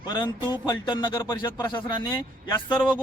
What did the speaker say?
परंतु फलटण नगर परिषद प्रशासनाने या सर्व